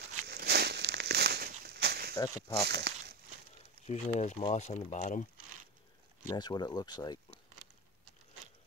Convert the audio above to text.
That's a popple. It usually has moss on the bottom, and that's what it looks like.